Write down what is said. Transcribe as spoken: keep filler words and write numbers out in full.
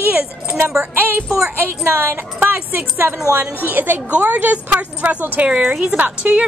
He is number A four eight nine five six seven one, and he is a gorgeous Parsons Russell Terrier. He's about two years